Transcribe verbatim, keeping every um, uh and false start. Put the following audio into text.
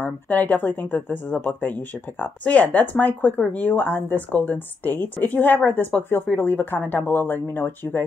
Then I definitely think that this is a book that you should pick up. So yeah, that's my quick review on This Golden State. If you have read this book, feel free to leave a comment down below letting me know what you guys